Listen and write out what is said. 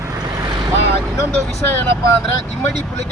ಇನ್ನೊಂದು ವಿಷಯ ಏನಪ್ಪಾ ಅಂದ್ರೆ, ಇಮ್ಮಡಿ.